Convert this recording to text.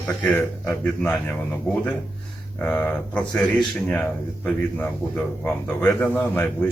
Таке об'єднання воно буде. Про це рішення відповідно буде вам доведено найближчим.